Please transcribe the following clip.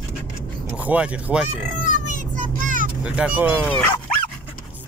Ну хватит, хватит. Да какой...